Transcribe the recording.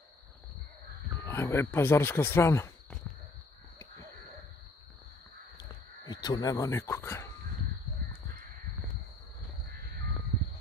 Evo je pazarska strana. I tu nema nikoga.